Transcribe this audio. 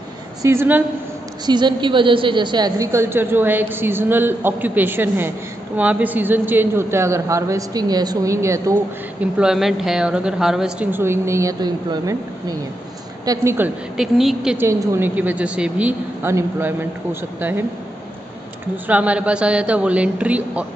Seasonal, season की वजह से, जैसे एग्रीकल्चर जो है एक सीजनल ऑक्यूपेशन है, तो वहाँ पे सीज़न चेंज होता है। अगर हार्वेस्टिंग है, सोइंग है तो एम्प्लॉयमेंट है, और अगर हार्वेस्टिंग सोइंग नहीं है तो एम्प्लॉयमेंट नहीं है। टेक्निकल, टेक्निक के चेंज होने की वजह से भी अनएम्प्लॉयमेंट हो सकता है। दूसरा हमारे पास आ जाता है वॉलेंट्री।